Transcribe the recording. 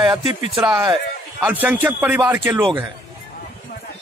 अति पिछड़ा है, अल्पसंख्यक परिवार के लोग हैं।